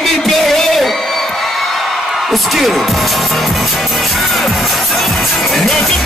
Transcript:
Me, Let's get it.